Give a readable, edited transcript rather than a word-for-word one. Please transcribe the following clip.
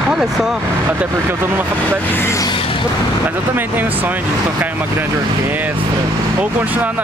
Olha só. Até porque eu tô numa faculdade de. Mas eu também tenho o sonho de tocar em uma grande orquestra ou continuar na